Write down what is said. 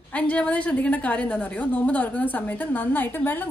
അഞ്ചാമതായി ശ്രദ്ധിക്കേണ്ട കാര്യം എന്താണെന്ന് അറിയോ? നോമ്പ് തുറക്കുന്ന സമയത്ത് നന്നായിട്ട് വെള്ളം